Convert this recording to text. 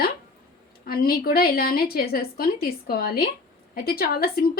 అన్నీ కూడా ఇలానే చేసేసుకొని తీసుకోవాలి. అయితే చాలా సింపుల్.